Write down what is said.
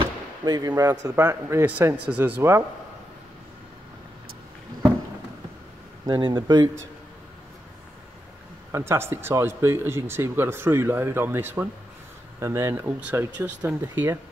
Moving round to the back, rear sensors as well. And then in the boot, fantastic size boot. As you can see, we've got a through load on this one. And then also just under here,